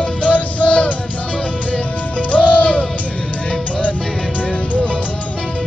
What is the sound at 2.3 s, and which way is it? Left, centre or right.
Music, left.